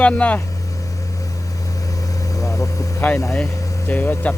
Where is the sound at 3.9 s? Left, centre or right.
Left.